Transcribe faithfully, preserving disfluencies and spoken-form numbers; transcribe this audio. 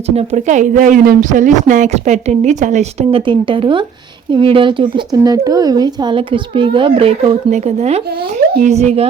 వచ్చినప్పటికీ ఐదు ఐదు నిమిషాలు స్నాక్స్ పెట్టండి, చాలా ఇష్టంగా తింటారు. ఈ వీడియోలో చూపిస్తున్నట్టు ఇవి చాలా క్రిస్పీగా బ్రేక్ అవుతున్నాయి కదా, ఈజీగా.